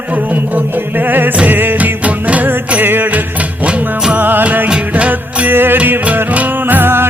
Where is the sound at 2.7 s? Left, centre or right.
Right.